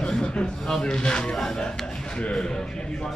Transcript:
I don't think there's anything on that. Yeah.